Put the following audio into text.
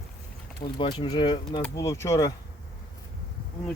От бачимо, вже у нас було вчора.